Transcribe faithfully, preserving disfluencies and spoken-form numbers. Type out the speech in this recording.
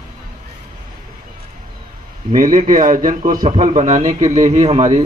मेले के आयोजन को सफल बनाने के लिए ही हमारी।